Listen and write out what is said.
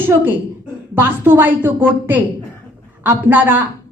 বাস্তবায়িত করতে আপনারা।